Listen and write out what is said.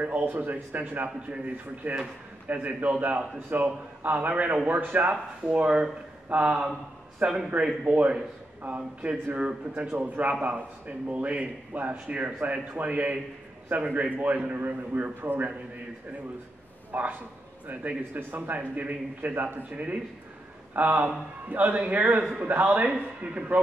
All sorts of extension opportunities for kids as they build out. And so I ran a workshop for seventh grade boys, kids who were potential dropouts in Moline last year. So I had 28 seventh grade boys in a room and we were programming these, and it was awesome. And I think it's just sometimes giving kids opportunities. The other thing here is with the holidays, you can program.